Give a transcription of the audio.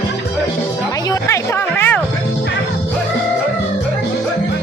ไปอยู่ใต้ท้องแล้ว